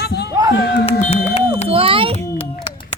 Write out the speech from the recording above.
สวย